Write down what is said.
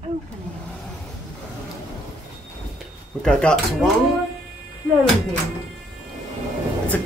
We're going to go up to one. Closing. It's a